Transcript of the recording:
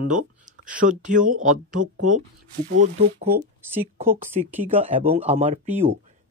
শ্রদ্ধেয় অধ্যক্ষ, উপাধ্যক্ষ, শিক্ষক, শিক্ষিকা এবং আমার প্রিয়।